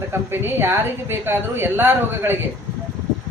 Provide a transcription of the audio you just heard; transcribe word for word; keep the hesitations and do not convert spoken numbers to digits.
Company ಯಾರಿಗೆ ಬೇಕಾದರೂ ಎಲ್ಲ ರೋಗಗಳಿಗೆ.